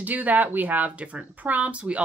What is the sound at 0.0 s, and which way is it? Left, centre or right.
Speech, right.